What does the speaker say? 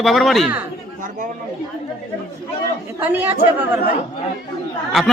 বাবার বাড়ি? এখানেই আছে বাবার বাড়ি। আপনার।